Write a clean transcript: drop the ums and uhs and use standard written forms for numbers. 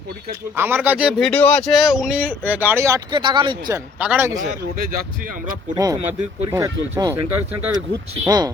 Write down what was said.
আমার কাছে ভিডিও আছে, উনি গাড়ি আটকে টাকা নিচ্ছেন। টাকাটা কিসের? রোডে যাচ্ছি আমরা, পরীক্ষা, মাধ্যমিক পরীক্ষা চলছে, সেন্টার সেন্টারে ঘুরছি।